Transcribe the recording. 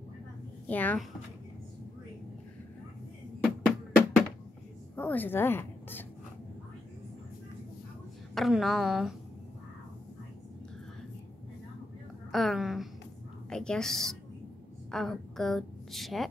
Yeah. What was that? I don't know. I guess I'll go check.